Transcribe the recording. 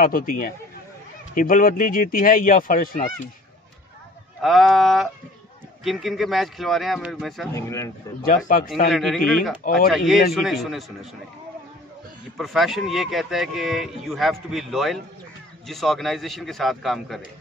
होती हैं, हुब्बुल वतनी जीती है या फ़र्ज़ शनासी? किन किन के मैच खिलवा रहे हैं मेरे साथ? इंग्लैंड जब पाकिस्तान की टीम और अच्छा, ये सुने सुने सुने सुने, ये प्रोफेशन ये कहता है कि you have to be loyal जिस ऑर्गेनाइजेशन के साथ काम कर रहे हैं।